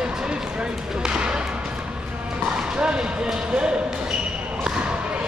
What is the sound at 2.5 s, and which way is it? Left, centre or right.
Basketball bounce, centre.